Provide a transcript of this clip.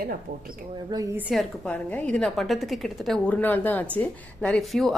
நான் போட்டிருக்கேன். எவ்வளோ ஈஸியாக இருக்குது பாருங்கள். இது நான் பண்ணுறதுக்கு கிட்டத்தட்ட ஒரு நாள் தான் ஆச்சு. நிறைய ஃபியூ.